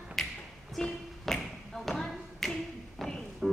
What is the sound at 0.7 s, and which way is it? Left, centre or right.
Tap, centre.